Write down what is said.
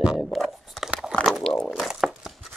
But we'll roll with it.